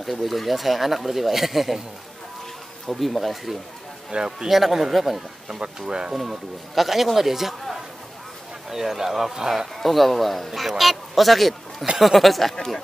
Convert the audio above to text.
Oke, bawa jalan-jalan sayang anak berarti Pak ya. Hobi makan es krim. Ya, hobi. Ini anak nomor berapa nih Pak? Nomor 2. Oh, nomor 2. Kakaknya kok nggak diajak? Iya, enggak apa-apa. Oh, nggak apa-apa. Sakit. Oh, sakit. Oh, sakit.